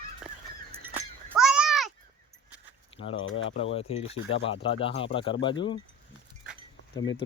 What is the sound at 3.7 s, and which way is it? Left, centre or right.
Speech, centre.